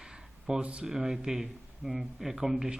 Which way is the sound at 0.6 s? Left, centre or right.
Right.